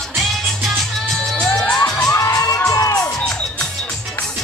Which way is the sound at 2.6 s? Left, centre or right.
Left.